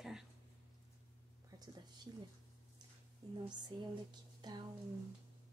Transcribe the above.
Cá, quarto da filha. E não sei onde que tá o...